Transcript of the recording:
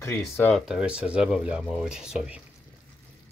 3 sata već se zabavljamo ovdje s ovim.